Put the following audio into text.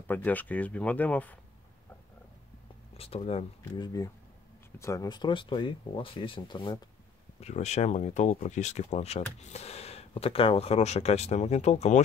Поддержка USB модемов. Вставляем USB специальное устройство, и у вас есть интернет. Превращаем магнитолу практически в планшет. Вот такая вот хорошая качественная магнитолка.